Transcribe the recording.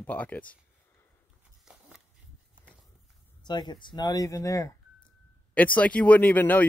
Pockets. It's like it's not even there. It's like you wouldn't even know.